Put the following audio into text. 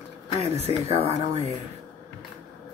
I had to say a color I don't have.